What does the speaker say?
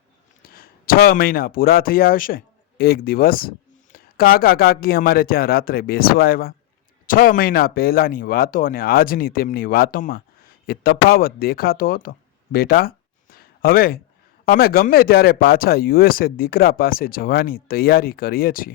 6 મહિના પૂરા થયા હશે. એક દિવસ કાકા કાકી અમારે ત્યાં રાત્રે બેસવા આવ્યા. 6 મહિના પહેલાંની વાતો અને આજની તેમની વાતોમાં એ તફાવત દેખાતો હતો. બેટા, હવે અમે ગમે ત્યારે પાછા યુએસએ દીકરા પાસે જવાની તૈયારી કરીએ છીએ.